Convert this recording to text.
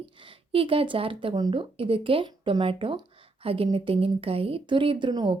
ಈಗ ಜಾರ್ ತಗೊಂಡು ಇದಕ್ಕೆ ಟೊಮ್ಯಾಟೊ ಹಾಗೆಯೇ ತೆಂಗಿನಕಾಯಿ ತುರಿ ಇದ್ರೂ.